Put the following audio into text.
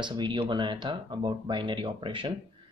सा वीडियो बनाया था about binary operation.